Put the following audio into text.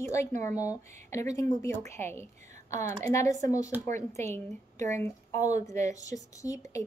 Eat like normal, and everything will be okay. And that is the most important thing during all of this. Just keep a